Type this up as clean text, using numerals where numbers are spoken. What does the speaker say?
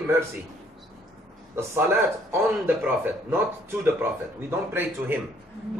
Mercy. The salat on the Prophet, not to the Prophet. We don't pray to him.